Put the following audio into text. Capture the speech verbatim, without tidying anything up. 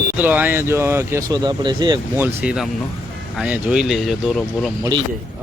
મિત્રો, અહીંયા જો કેશોદ આપણે છે એક મોલ શ્રીરામનો, અહીંયા જોઈ લેજો, દોરો બોરો મળી જાય.